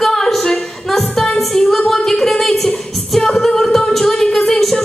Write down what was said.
Каже, на станції Глибокі Криниці стягли гуртом чоловіка з іншої.